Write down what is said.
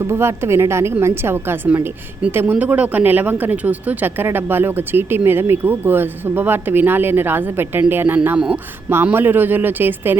శుభవార్త వినడానికి మంచి అవకాశం అండి. ఇంతకుముందు కూడా ఒక నెలవంకను చూస్తూ చక్కెర డబ్బాలో ఒక చీటీ మీద మీకు శుభవార్త వినాలి అని రాసి పెట్టండి అని అన్నాము. మామూలు రోజుల్లో చేస్తేనే.